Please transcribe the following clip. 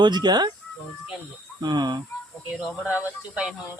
రోజుకా? రోజుకండి. ఒక 1000 రూపాయలు రావచ్చు, 1500.